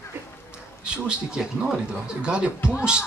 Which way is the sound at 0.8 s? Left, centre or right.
Centre.